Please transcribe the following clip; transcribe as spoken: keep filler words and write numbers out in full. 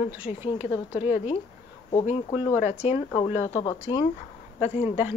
انتوا شايفين كده بالطريقة دي. وبين كل ورقتين أو طبقتين بدهن دهنه.